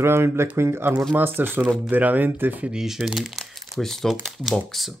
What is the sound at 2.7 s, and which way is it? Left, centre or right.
Speech, centre.